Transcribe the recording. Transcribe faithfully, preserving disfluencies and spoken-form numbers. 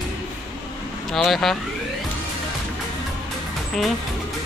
เอาอะไรคะ อืม